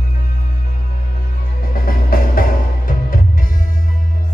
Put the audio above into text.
(no speech)